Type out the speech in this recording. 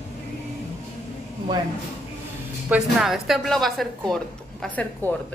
Bueno, pues nada, este vlog va a ser corto, va a ser corto.